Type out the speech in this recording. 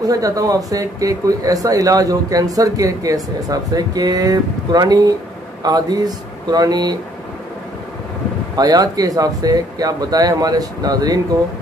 पूछना चाहता हूँ आपसे कि कोई ऐसा इलाज हो कैंसर के केस हिसाब से कि पुरानी अहादीस, पुरानी आयात के हिसाब से क्या आप बताएं हमारे नाज़रीन को।